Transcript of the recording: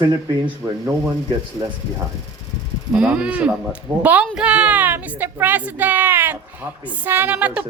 Philippines where no one gets left behind. Maraming salamat po. Bongga, Mr. President! At happy Sana anniversary.